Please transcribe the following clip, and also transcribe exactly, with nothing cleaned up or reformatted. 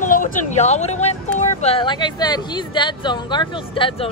Below which one y'all would have went for, but like I said, he's dead zone. Garfield's dead zone.